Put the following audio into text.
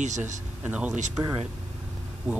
Jesus and the Holy Spirit will